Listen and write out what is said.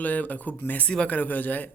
খুব ম্যাসিভ আকারে হয়ে যায়।